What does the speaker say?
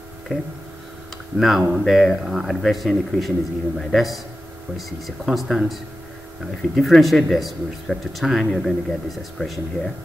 Okay. Now the advection equation is given by this, where C is a constant. Now if you differentiate this with respect to time, you're going to get this expression here.